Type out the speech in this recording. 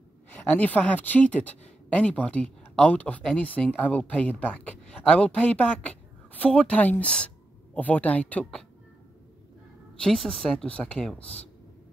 And if I have cheated anybody out of anything, I will pay it back. I will pay back 4 times of what I took." Jesus said to Zacchaeus,